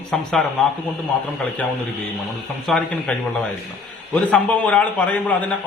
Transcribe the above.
സംസാരം നാക്കുകൊണ്ട് മാത്രം കളിക്കാവുന്ന ഒരു ഗെയിമാണ്. നമ്മൾ സംസാരിക്കാൻ കഴിവുള്ളതായിരിക്കണം. ഒരു സംഭവം ഒരാൾ പറയുമ്പോൾ അതിനെ